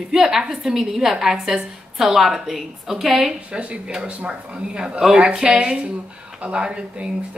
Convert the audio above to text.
If you have access to me, then you have access to a lot of things, okay? Especially if you have a smartphone, you have access to a lot of things.